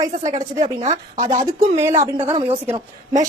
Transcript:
பிரைசஸ்ல கிடைச்சது அப்படின்னா அது அதுக்கும் மேல அப்படின்றத நம்ம யோசிக்கணும்.